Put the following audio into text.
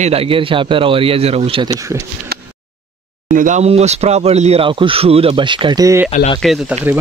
دا ګیر چاپېره وریځې راوچتې شوې. نو دا مونږ اوس پراپرلی راکوز شو د بشکټې علاقې ته. تقریبا.